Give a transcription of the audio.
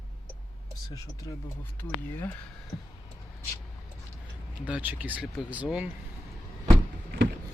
Все, що треба в авто, є. Датчики сліпих зон.